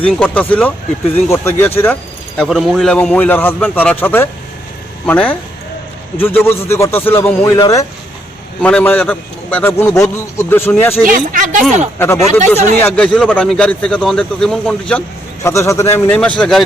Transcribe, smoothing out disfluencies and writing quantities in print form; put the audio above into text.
Eve teasing করতেছিল, eve teasing করতে গিয়েছিল, এরপরে মহিলা এবং মহিলার হাজব্যান্ড তার সাথে মানে জোর জবরদস্তি করতেছিল এবং মহিলারে মানে একটা কোনো বদ উদ্দেশ্য নিয়ে আসে, একটা বদ উদ্দেশ্য নিয়ে আগাইছিল। বাট আমি গাড়ির থেকে তখন দেখতেছি এমন কন্ডিশন, সাথে সাথে আমি নেমে আসলে গাড়ি।